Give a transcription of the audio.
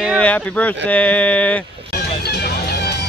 Happy birthday!